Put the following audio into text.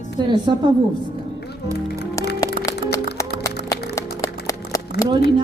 Teresa Pawłowska. W roli na